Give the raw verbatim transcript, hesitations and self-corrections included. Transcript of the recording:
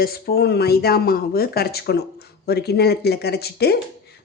Spoon மைதா மாவு கரைச்சிக்கணும். ஒரு கிண்ணத்தில் கரைச்சிட்டு.